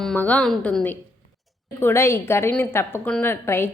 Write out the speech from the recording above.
కమ్మగా ఉంటుంది. కూడా ఈ కర్రీని తప్పకుండా ట్రై.